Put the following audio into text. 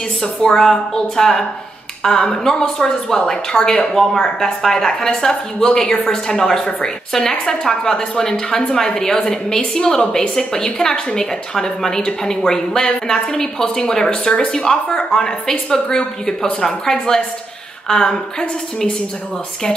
Sephora, Ulta, normal stores as well, like Target, Walmart, Best Buy, that kind of stuff. You will get your first $10 for free. So next, I've talked about this one in tons of my videos, and it may seem a little basic, but you can actually make a ton of money depending where you live. And that's gonna be posting whatever service you offer on a Facebook group. You could post it on Craigslist. Craigslist to me seems like a little sketchy.